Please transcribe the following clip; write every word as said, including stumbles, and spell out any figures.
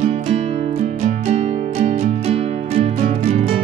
(no speech)